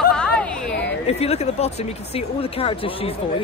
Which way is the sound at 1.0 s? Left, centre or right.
Centre.